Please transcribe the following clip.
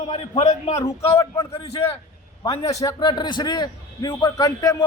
મારી ફરજમાં રૂકાવટ પણ કરી છે. માન્ય સેક્રેટરી શ્રીની ઉપર કન્ટેમ્પ.